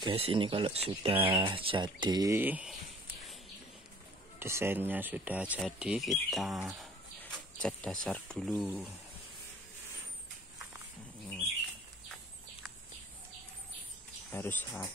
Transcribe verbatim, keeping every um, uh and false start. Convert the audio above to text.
Guys, ini kalau sudah jadi, desainnya sudah jadi, kita cat dasar dulu. Hmm. Harus rapi.